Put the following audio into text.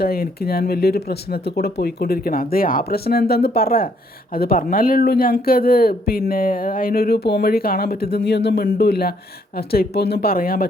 ഞാൻ വലിയൊരു പ്രശ്നത്തിൽ കൂടെ പോയിക്കൊണ്ടിരിക്കണം. അതെ, ആ പ്രശ്നം എന്താണെന്ന് പറ. അത് പറഞ്ഞാലേ ഉള്ളൂ ഞങ്ങൾക്കത് പിന്നെ അതിനൊരു പോംവഴി കാണാൻ പറ്റുന്നത്. നീ ഒന്നും മിണ്ടില്ല അച്ഛാ, ഇപ്പോൾ ഒന്നും പറയാൻ.